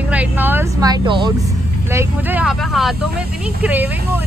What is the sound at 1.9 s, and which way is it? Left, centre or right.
A woman's voice, centre.